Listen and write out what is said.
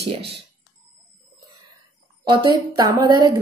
অতএব তামা দ্বারা।